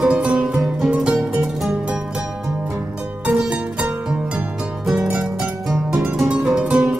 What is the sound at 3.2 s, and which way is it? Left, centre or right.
Music, centre.